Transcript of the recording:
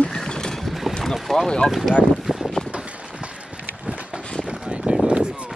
And they'll probably all be back. I ain't do nothing.